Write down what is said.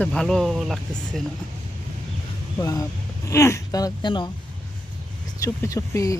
ভালো লাগতেছে না, বা তারা যেন চুপি চুপি।